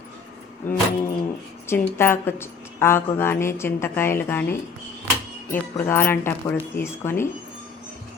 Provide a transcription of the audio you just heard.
చింతాకు ఆకు కానీ చింతకాయలు కానీ ఎప్పుడు కావాలంటే అప్పుడు తీసుకొని.